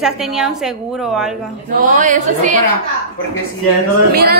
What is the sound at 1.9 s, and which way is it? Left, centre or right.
Speech, right.